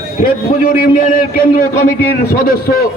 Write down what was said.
ক্ষেতমজুর ইউনিয়নের কেন্দ্রীয় কমিটির সদস্য।